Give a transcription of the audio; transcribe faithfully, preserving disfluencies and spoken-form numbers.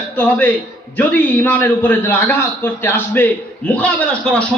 হবে। যদি ইমানের উপরে যারা আঘাত করতে আসবে, মোকাবেলা করা।